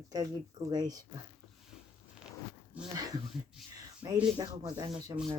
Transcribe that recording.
Kagid ko guys ba. Mahilig ako mag-ano sa mga.